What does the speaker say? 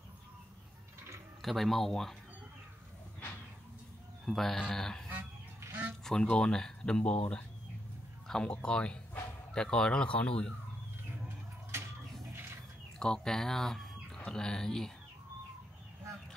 Cái bảy màu và full gold này, Dumbo này, không có coi, cá coi rất là khó nuôi. Có cá gọi là gì?